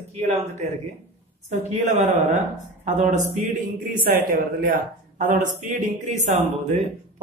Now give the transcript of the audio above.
கீழே வந்துட்டே இருக்கு. ஸோ கீழே வர வர அதோட ஸ்பீடு இன்க்ரீஸ் ஆகிட்டே வருது இல்லையா? அதோட ஸ்பீடு இன்க்ரீஸ் ஆகும்போது.